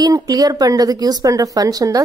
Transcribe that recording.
Clear பண்றதுக்கு use பண்ற function தான்.